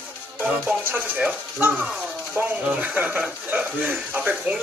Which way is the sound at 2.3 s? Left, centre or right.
Right.